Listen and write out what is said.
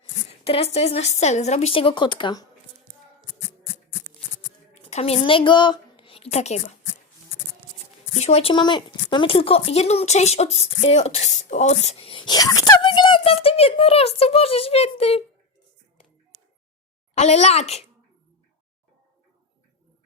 Teraz to jest nasz cel, zrobić tego kotka. Kamiennego i takiego. I słuchajcie, mamy tylko jedną część od. Jak to wygląda w tym jednorożcu, Boże Święty! Ale lak!